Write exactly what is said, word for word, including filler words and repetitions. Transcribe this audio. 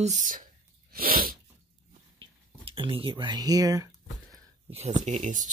Let me get right here because it is